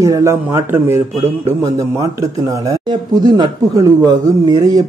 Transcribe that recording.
எல்லாம் மாற்றம் ஏற்படும். அந்த மாற்றத்தினால புது நட்புகள் உருவாகும். நிறைய.